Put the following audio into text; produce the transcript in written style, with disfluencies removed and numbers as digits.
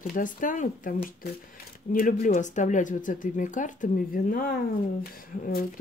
Достану, потому что не люблю оставлять вот с этими картами вина.